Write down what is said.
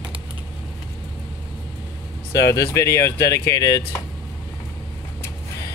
So this video is dedicated.